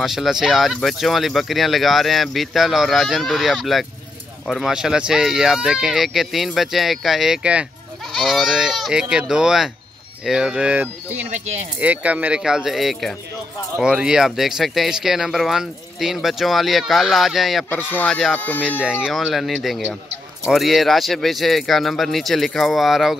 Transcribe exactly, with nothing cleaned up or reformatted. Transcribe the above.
माशाल्लाह से आज बच्चों वाली बकरियां लगा रहे हैं, बीतल और राजनपुरी अबलक। और माशाल्लाह से ये आप देखें, एक के तीन बच्चे हैं, एक का एक है और एक के दो हैं और तीन बच्चे हैं, एक का मेरे ख्याल से एक है। और ये आप देख सकते हैं इसके नंबर वन तीन बच्चों वाली है। कल आ जाएं या परसों आ जाएं आपको मिल जाएंगे, ऑनलाइन नहीं देंगे हम। और ये राशिद भाई से का नंबर नीचे लिखा हुआ आ रहा होगा।